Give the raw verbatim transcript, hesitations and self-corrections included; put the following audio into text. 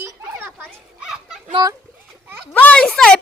Łapać. No. Wali sobie.